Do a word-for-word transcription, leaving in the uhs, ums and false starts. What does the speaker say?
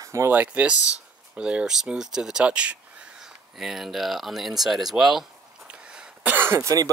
More like this, where they are smooth to the touch, and uh, on the inside as well. If anybody